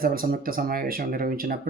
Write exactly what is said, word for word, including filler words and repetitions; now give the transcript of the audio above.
సభల సంయుక్త సమావేశం నిర్వహించినప్పుడు.